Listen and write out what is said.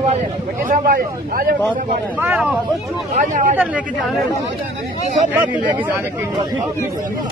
बाहर आओ, किधर लेके जा रहे हो? लेके जा रहे।